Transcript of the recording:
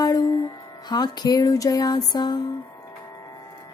हा खेळू जयाचा.